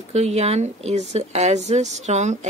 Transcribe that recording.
Yarn is as strong.